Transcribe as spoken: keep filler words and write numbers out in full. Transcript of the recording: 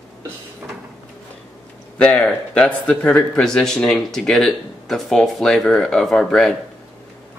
There, that's the perfect positioning to get it the full flavor of our bread.